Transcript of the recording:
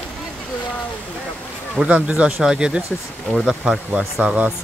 Buradan düz aşağı gedirsiniz, orada park var, sağa,